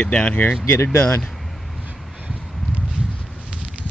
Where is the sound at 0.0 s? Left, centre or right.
Left.